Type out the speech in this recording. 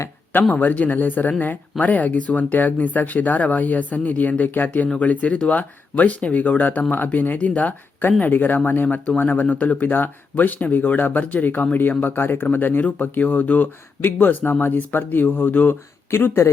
ತಮ್ಮ ಒರಿಜಿನಲ್ ಹೆಸರನ್ನೇ ಮರೆಯಾಗಿಸುವಂತೆ ಅಗ್ನಿಸಾಕ್ಷಿ ಧಾರಾವಾಹಿಯ ಸನ್ನಿಧಿ ಎಂದೇ ಖ್ಯಾತಿಯನ್ನು ಗಳಿಸಿರುವ ವೈಷ್ಣವಿ ಗೌಡ ತಮ್ಮ ಅಭಿನಯದಿಂದ ಕನ್ನಡಿಗರ ಮನೆ ಮತ್ತು ಮನವನ್ನು ತಲುಪಿದ ವೈಷ್ಣವಿ ಗೌಡ ಭರ್ಜರಿ ಕಾಮಿಡಿ ಎಂಬ ಕಾರ್ಯಕ್ರಮದ ನಿರೂಪಕಿಯೂ ಹೌದು, ಬಿಗ್ ಬಾಸ್ನ ಮಾಜಿ ಸ್ಪರ್ಧಿಯೂ ಹೌದು. ಕಿರುತೆರೆ.